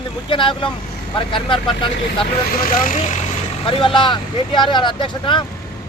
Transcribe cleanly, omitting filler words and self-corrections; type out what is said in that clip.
ముఖ్య నాయకులం మరి కరీంనగర్ పట్టణానికి తరలి వెళ్తున్న జరిగింది. మరి వల్ల కేటీఆర్ గారి అధ్యక్షతన.